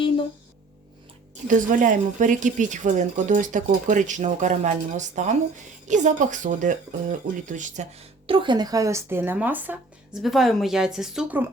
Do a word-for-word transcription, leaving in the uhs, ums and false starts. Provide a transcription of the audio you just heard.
І дозволяємо перекипіти хвилинку до ось такого коричневого карамельного стану, і запах соди е, улітучиться. Трохи нехай остине маса. Збиваємо яйця з цукром.